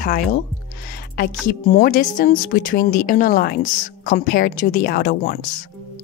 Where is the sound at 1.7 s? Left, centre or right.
Centre.